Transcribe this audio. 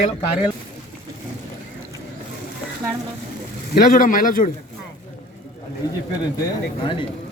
కార్యాలయం ఇలా చూడమ్మా, ఇలా చూడు. ఏం చెప్పారంటే.